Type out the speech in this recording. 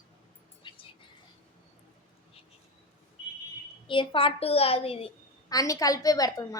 ఇది పార్ట్ 2 కాదు, ఇది అన్ని కలిపే పెడుతుంది.